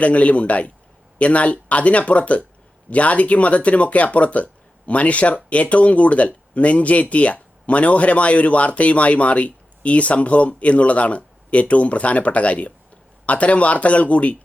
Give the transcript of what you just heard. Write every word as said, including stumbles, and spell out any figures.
ഇടങ്ങളിലുമുണ്ടായി. എന്നാൽ അതിനപ്പുറത്ത്, ജാതിക്കും മതത്തിനുമൊക്കെ അപ്പുറത്ത് മനുഷ്യർ ഏറ്റവും കൂടുതൽ നെഞ്ചേറ്റിയ മനോഹരമായ ഒരു വാർത്തയുമായി മാറി ഈ സംഭവം എന്നുള്ളതാണ് ഏറ്റവും പ്രധാനപ്പെട്ട കാര്യം. അത്തരം വാർത്തകൾ കൂടി.